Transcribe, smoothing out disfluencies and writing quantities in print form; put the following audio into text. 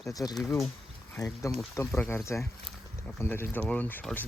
त्याचा रिव्ह्यू हा एकदम उत्तम प्रकारचा आहे. आपण त्याच्या जवळून शॉर्ट्स.